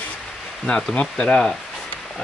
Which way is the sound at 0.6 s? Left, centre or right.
Left.